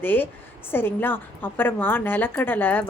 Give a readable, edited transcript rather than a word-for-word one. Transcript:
சரிங்களா? அப்புறமா நிலக்கடலை.